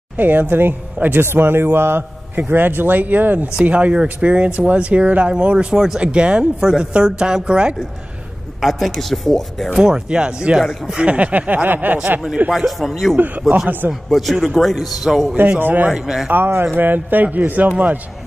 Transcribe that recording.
Hey, Anthony, I just want to congratulate you and see how your experience was here at iMotorsports again for the third time, correct? I think it's the fourth, Derek. Fourth, yes. You got it confused. I done bought so many bikes from you. But awesome. But you the greatest, so it's all right, man. All right, man. Thank you so much.